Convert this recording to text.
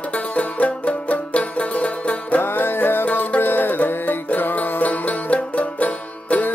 I have already come.